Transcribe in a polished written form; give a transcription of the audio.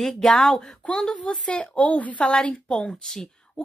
Legal! Quando você ouve falar em ponte, o